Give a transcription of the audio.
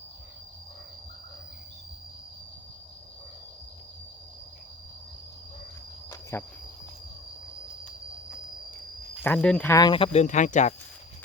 ครับ การเดินทางนะครับเดินทางจาก